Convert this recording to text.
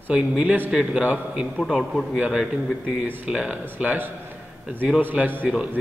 So in Mealy state graph, input output we are writing with the slash 0 slash 0.